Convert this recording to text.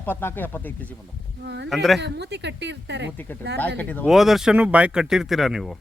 74, 75 KG ಬಂದವು. ಅಂದ್ರೆ? ಮೂತಿ ಕಟ್ಟಿರ್ತಾರೆ. ಮೂತಿ ಕಟ್ಟಿ, ಬಾಯಿ ಕಟ್ಟಿದವು. ಹೋದ ವರ್ಷನೂ ಬಾಯಿ ಕಟ್ಟಿರ್ತೀರಾ ನೀವು?